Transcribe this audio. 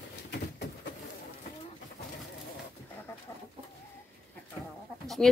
Tinha